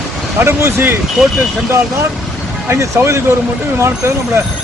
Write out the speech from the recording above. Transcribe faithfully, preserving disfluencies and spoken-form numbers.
தடுப்பூசி போட்டு சென்றால்தான் அங்கே சவுதி கவர்மெண்ட் விமானத்தை நம்மளை.